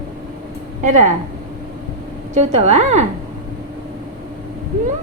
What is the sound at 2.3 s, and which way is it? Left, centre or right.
Speech, right.